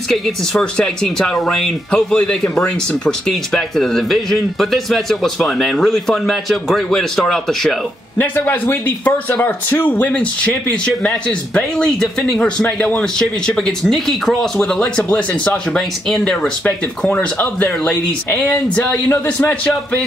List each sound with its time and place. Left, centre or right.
0.1 s speech: centre
8.2 s speech: left; by 18.5 s centre
19.2 s speech: left